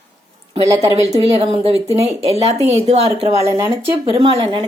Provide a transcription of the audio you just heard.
வெள்ளத்தரவில் துயிலிறமுந்த வித்தினை எல்லாத்தையும் இதுவா இருக்கிறவாளை நினைச்சு பெருமாளை நினைச்சு.